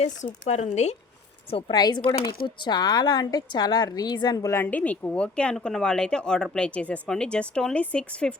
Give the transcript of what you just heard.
Super ఉంది. So price కూడా మీకు చాలా అంటే చాలా రీజనబుల్ అండి. మీకు ఓకే అనుకున్న వాళ్ళైతే ఆర్డర్ ప్లేస్ చేసేసుకోండి. Just only 650.